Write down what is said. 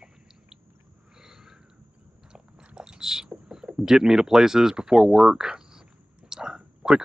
It's getting me to places before work. Quicker.